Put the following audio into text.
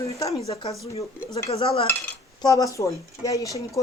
Там і заказала плавасоль. Я її ще ніколи.